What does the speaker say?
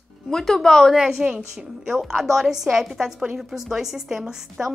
Muito bom, né, gente? Eu adoro esse app, tá disponível para os dois sistemas também.